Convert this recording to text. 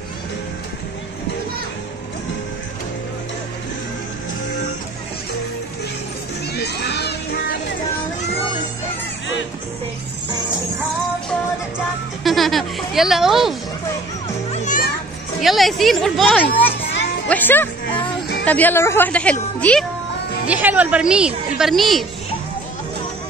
يلا قوم، يلا ياسين قول bye. وحشة؟ طب يلا روح واحدة حلوة. دي حلوة. البرميل، البرميل.